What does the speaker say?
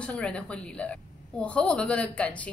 生人的婚礼了。我和我哥哥的感情。